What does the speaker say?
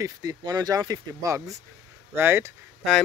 150 bags, right? Times